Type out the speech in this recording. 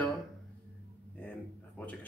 למרות שקשה.